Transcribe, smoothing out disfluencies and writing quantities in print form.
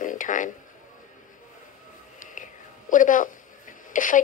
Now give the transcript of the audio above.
Time. What about if I